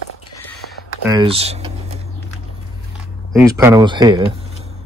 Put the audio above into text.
There's these panels here.